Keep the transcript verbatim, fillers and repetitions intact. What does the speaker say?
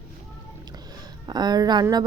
আর রান্না।